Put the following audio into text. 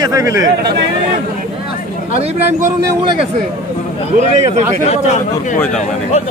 আর ইব্রাহিম গরু নিয়ে উড়ে গেছে। গরু নিয়ে গেছে। কই যাম?